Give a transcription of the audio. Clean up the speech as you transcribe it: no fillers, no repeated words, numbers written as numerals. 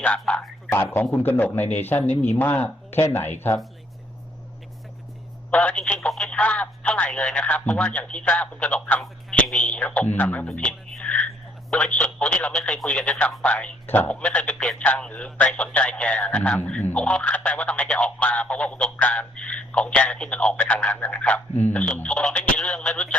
หลากหลาย บาทของคุณกนกในเนชั่นนี้มีมากแค่ไหนครับ จริงๆผมไม่ทราบเท่าไหร่เลยนะครับ เพราะว่าอย่างที่ทราบคุณกนกทำทีวีแล้วผมทำหนังสือพิมพ์ โดยส่วนตัวที่เราไม่เคยคุยกันด้วยซ้ำไป ครับ ผมไม่เคยไปเกลียดชังหรือไปสนใจแกนะครับ ผมก็เข้าใจว่าทำไมแกออกมา เพราะว่าอุดมการณ์ของแกที่มันออกไปทางนั้นนะครับแต่ส่วนตัวเราไม่มีเรื่องไม่รู้จัก